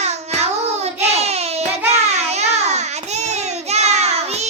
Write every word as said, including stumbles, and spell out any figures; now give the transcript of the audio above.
아우제, 여자여, 아들자위.